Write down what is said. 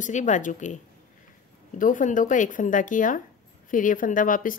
दूसरी बाजू के दो फंदों का एक फंदा किया, फिर ये फंदा वापस।